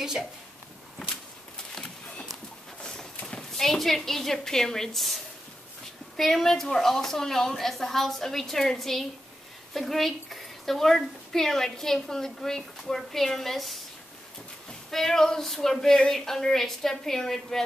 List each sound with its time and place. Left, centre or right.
2.8 s a sound: centre
3.3 s horse: centre
3.6 s a woman's voice: centre